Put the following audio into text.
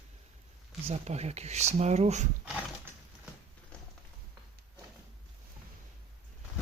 Zapach jakichś smarów.